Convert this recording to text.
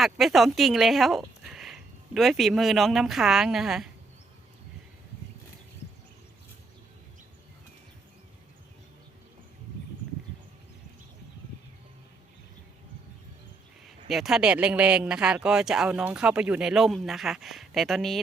หักไปสองกิ่งแล้ว ด้วยฝีมือน้องน้ำค้างนะคะ เดี๋ยวถ้าแดดแรงๆนะคะ ก็จะเอาน้องเข้าไปอยู่ในร่มนะคะ แต่ตอนนี้